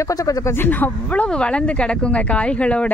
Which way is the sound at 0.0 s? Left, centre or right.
Left.